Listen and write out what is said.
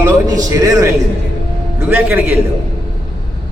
నీ శరీరం వెళ్ళింది, నువ్వెక్కడికి వెళ్ళావు?